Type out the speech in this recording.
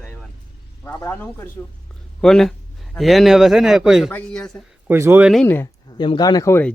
આપણે આનું શું કરશું? કોને એને હવે છે ને કોઈ બાકી ગયા છે. કોઈ જોવે નહીં ને એમ ગાને ખવડાવી.